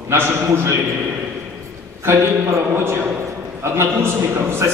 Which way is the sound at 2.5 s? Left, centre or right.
Right.